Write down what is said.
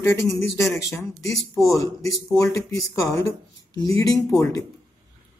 Rotating in this direction, this pole tip is called leading pole tip.